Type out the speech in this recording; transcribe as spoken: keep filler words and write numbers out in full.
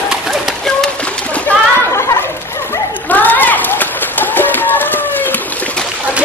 មើល។